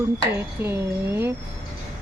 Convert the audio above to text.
นเก๋ๆ